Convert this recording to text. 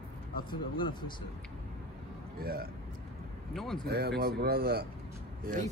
I'm gonna fix it. Yeah. No one's gonna fix Yeah, my it. Brother. Yes.